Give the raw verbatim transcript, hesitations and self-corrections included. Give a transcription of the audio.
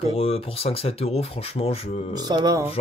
Pour, euh, pour cinq sept euros, franchement, je. Ça va, hein.